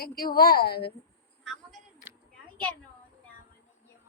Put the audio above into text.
Thank you বল। আমাকে আমি কেন না মানে ইয়ে।